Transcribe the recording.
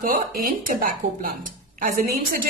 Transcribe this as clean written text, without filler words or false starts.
In tobacco plant. As the name suggests,